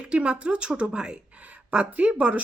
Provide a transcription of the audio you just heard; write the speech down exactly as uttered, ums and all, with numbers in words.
একটি মাত্র ছোট ভাই। পাত্রী বড়।